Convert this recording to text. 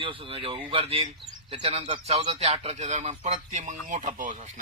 दिवस उघाड देईल. त्याच्यानंतर 14 ते 18च्या दरम्यान परत ते मग मोठा पाऊस असणार.